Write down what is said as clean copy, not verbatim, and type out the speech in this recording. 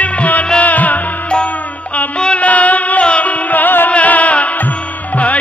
Mala Abala Mangala.